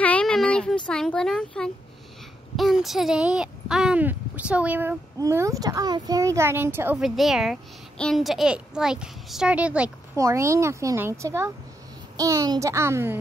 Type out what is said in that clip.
Hi, I'm Emily from Slime Glitter and Fun. And today, so we moved our fairy garden to over there, and it like started like pouring a few nights ago. And